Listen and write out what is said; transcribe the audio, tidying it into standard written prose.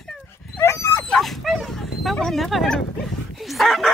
Oh, I know.